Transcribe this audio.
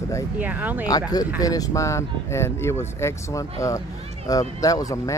Today. Yeah, I only ate about I couldn't half. finish mine, and it was excellent. That was a